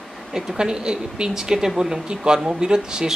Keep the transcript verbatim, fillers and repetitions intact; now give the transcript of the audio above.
একটুখানি পিঞ্চ কেটে বললুম, কি কর্মবিরতি শেষ?